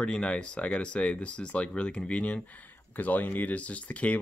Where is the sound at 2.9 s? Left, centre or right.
Left.